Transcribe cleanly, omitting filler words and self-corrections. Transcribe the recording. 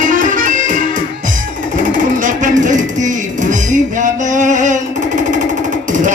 ಬುಲ್ಬುಲ್ಲ ಬಂದೈತಿ ಭೂಮಿ ಮ್ಯಾಲ.